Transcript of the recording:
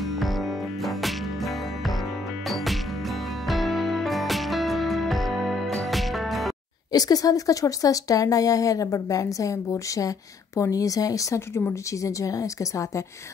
इसके साथ इसका छोटा सा स्टैंड आया है, रबड़ बैंड्स हैं, बुरश है, पोनीज़ हैं, इस तरह छोटी मोटी चीज़ें जो है ना इसके साथ हैं।